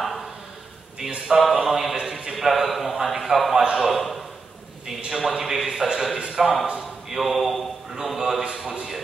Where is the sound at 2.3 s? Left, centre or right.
Centre.